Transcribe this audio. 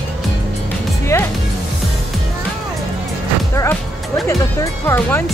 You see it? No. They're up. Look at the third car. 1,